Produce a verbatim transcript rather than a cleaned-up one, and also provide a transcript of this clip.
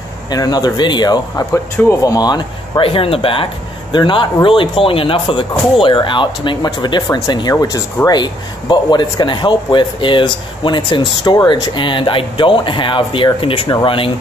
In another video. I put two of them on right here in the back. They're not really pulling enough of the cool air out to make much of a difference in here, which is great, but what it's gonna help with is when it's in storage and I don't have the air conditioner running,